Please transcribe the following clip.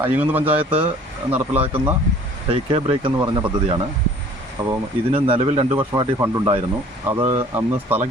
അയ്യങ്കുന്ന് പഞ്ചായത്ത് നടപ്പിലാക്കുന്ന take A break എന്ന് പറഞ്ഞ പദ്ധതിയാണ്. അപ്പം ഇതിന് നിലവിൽ 2 വർഷമായിട്ട് ഈ ഫണ്ടുണ്ടായിരുന്നു. അത് അന്ന് സ്ഥലം